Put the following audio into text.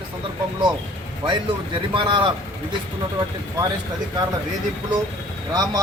సందర్భంలో ఫైళ్లు జరిమానా విధిస్తున్నటువంటి ఫారెస్ట్ అధికారుల వేధింపులు, గ్రామ.